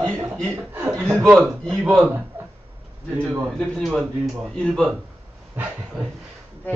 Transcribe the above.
1번, 2번. 이제 저 1번. 대표님은 1번. 1번. 네.